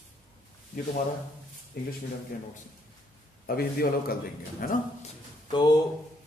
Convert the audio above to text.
ये तुम्हारा English medium के नोट्स हैं, अभी हिंदी वालों कल देंगे, है ना। तो।